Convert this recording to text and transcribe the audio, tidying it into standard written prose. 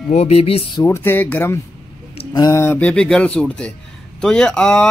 वो baby suit थे, गर्म baby girl suit थे। तो ये।